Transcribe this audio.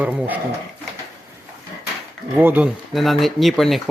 Кормушку. Воду не на ніпельних.